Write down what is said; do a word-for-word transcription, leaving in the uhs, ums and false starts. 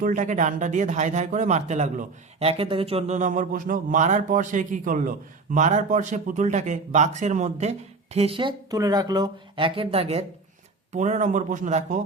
পুতুলটাকে ডান্ডা দিয়ে ধাই ধাই করে মারতে লাগলো। একের দাগে চোদ্দ নম্বর প্রশ্ন, মারার পর সে কি করলো? মারার পর সে পুতুলটাকে বাক্সের মধ্যে ঠেসে তুলে রাখলো। একের দাগের পনেরো নম্বর প্রশ্ন দেখো।